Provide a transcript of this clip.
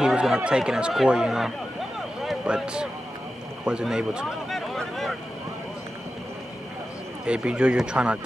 He was going to take it and score, you know, but wasn't able to. AB Junior trying to